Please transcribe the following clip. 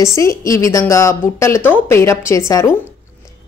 ఈ విధంగా బుట్టలతో పేరప్ చేశారు.